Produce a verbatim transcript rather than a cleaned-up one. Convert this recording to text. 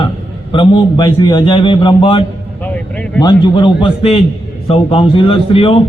પ્રમુખ ભાઈ શ્રી અજયભાઈ બ્રહ્મભટ્ટ, મંચ ઉપર ઉપસ્થિત સૌ કાઉન્સિલરશ્રીઓ.